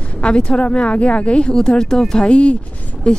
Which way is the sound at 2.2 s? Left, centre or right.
Left.